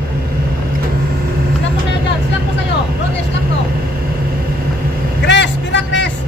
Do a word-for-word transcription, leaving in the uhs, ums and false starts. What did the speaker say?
Slap mo sa'yo dyan, slap mo sa'yo. Ronnie, slap mo. Chris, pira Chris.